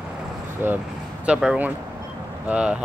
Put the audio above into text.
So, what's up, everyone?